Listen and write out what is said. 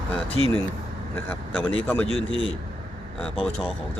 ที่หนึ่งนะครับ แต่วันนี้ก็มายื่นที่ปปชของ